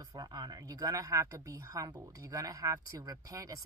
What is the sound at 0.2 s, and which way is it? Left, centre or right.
Speech, right.